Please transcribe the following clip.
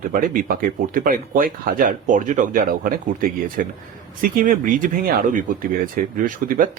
পারে, বিপাকে পড়তে পারেন কয়েক হাজার পর্যটক যারা ওখানে ঘুরতে গিয়েছেন। সিকিমে ব্রিজ ভেঙে আরও বিপত্তি বেড়েছে। বৃহস্পতিবার।